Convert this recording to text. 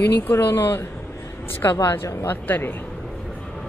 ユニクロの地下バージョンがあったり。